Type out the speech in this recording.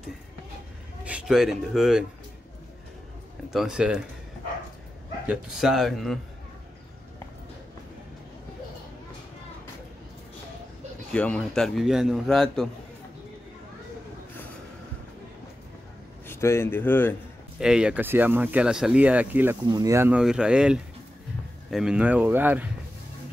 Straight in the hood. Entonces, ya tú sabes, ¿no? Aquí vamos a estar viviendo un rato. Straight in the hood. Hey, ya casi vamos aquí a la salida de aquí, la comunidad Nuevo Israel, en mi nuevo hogar.